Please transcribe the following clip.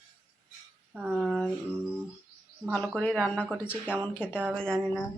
আর ভালো করেই রান্না করেছি, কেমন খেতে হবে জানি না।